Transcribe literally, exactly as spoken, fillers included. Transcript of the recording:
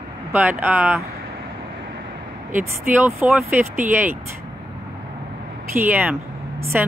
But uh, it's still four fifty-eight P M.